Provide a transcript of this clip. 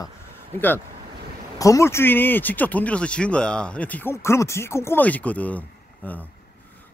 그러니까 건물 주인이 직접 돈 들여서 지은 거야. 그러면 되게 꼼꼼하게 짓거든.